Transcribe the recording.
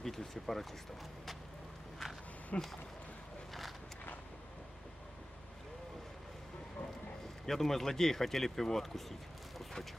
Истребитель сепаратистов. Я думаю, злодеи хотели бы его откусить кусочек.